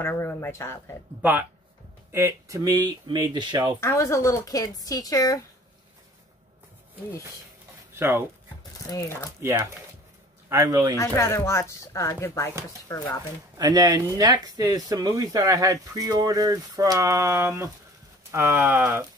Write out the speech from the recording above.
To ruin my childhood. But it, to me, made the shelf. I was a little kids teacher. Yeesh. So, there you go. Yeah. I really enjoyed I'd rather watch Goodbye, Christopher Robin. And then next is some movies that I had pre-ordered from